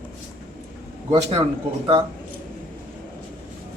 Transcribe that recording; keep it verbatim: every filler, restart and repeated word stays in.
ಘೋಷಣೆಯನ್ನು ಕೂಗುತ್ತಾ.